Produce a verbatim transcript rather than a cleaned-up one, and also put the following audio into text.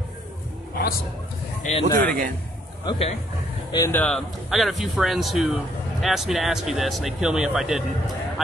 Awesome. And uh, We'll do it again. Okay. And uh, I got a few friends who asked me to ask you this, and they'd kill me if I didn't.